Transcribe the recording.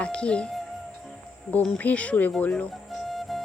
তাকিয়ে গম্ভীর সুরে বলল।